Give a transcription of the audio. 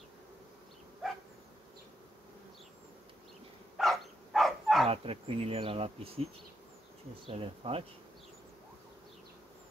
Latră câinile la pisici, ce să le faci?